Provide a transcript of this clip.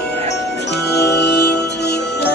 天天。